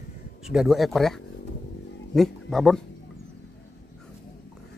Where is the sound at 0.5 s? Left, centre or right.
Centre.